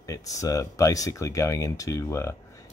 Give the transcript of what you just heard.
It's basically going into